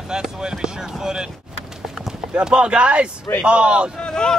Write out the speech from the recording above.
That's the way to be sure-footed. That ball, guys. Oh.